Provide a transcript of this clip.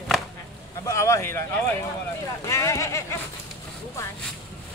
啊，要鸭仔虾来，鸭仔虾我来。 500。